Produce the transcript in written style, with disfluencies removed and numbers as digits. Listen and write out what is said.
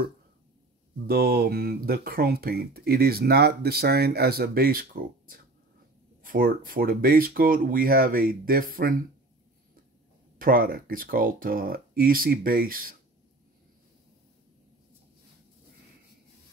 The chrome paint. It is not designed as a base coat. For the base coat, we have a different product. It's called Easy Base.